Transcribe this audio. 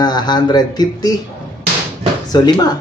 150. So, lima.